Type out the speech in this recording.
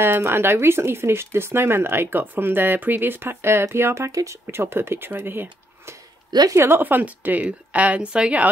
And I recently finished the snowman that I got from the previous PR package, which I'll put a picture over here. It was actually a lot of fun to do, and so yeah,